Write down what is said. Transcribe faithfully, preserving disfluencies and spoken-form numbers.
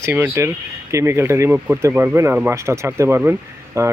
সিমেন্টের কেমিক্যালটা রিমুভ করতে পারবেন আর মাছটা ছাড়তে পারবেন।